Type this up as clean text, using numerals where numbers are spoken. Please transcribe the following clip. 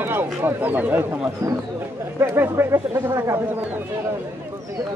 Vete para acá, vete para acá.